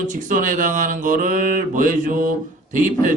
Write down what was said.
직선에 해당하는 거를 뭐 해줘? 대입해.